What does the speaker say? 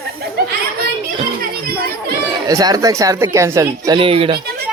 सार्थक, सार्थक cancel. चल ये इकडं.